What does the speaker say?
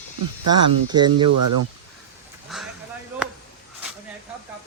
ทหารเคนอยู่อะลุง อะไรลูกแผนกครับกลับ